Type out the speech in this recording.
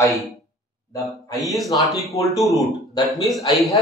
I. The I is not equal to root. That means I has